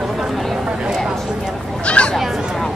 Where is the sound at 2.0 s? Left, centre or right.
Left.